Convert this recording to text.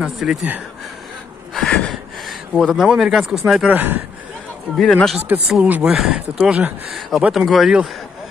15-летняя. Вот, одного американского снайпера убили наши спецслужбы. Это тоже об этом говорил.